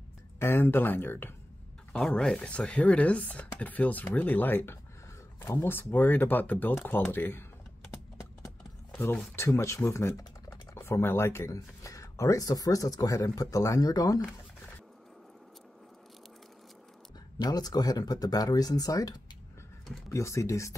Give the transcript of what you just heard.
And the lanyard. All right, so here it is. It feels really light. Almost worried about the build quality. A little too much movement for my liking. All right, so first let's go ahead and put the lanyard on. Now let's go ahead and put the batteries inside. You'll see these